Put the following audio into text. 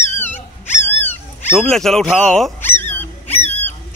तुम ले चलो, उठाओ।